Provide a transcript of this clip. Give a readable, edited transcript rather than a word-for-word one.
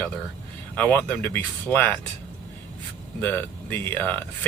Other. I want them to be flat, the